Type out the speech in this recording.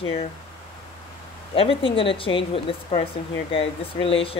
Here. Everything gonna change with this person here, guys. This relationship.